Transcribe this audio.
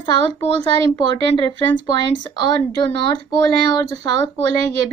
South poles are important reference points, और जो north pole हैं और जो साउथ पोल हैं ये।